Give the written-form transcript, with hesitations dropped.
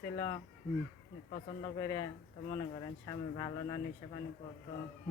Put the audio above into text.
ছিল পছন্দ করে, তো মনে করেন স্বামী ভালো না, নেশা পানি করতো।